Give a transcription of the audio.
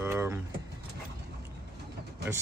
Let's